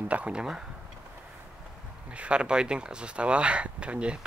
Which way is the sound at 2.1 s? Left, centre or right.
Centre.